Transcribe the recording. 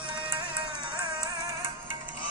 (no speech)